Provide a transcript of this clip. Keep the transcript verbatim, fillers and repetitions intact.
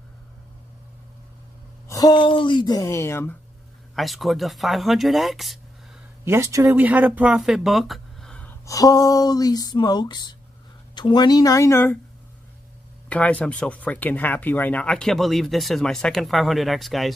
Holy damn. I scored the five hundred X. Yesterday we had a profit book. Holy smokes. twenty-niner. Guys, I'm so freaking happy right now. I can't believe this is my second five hundred X, guys.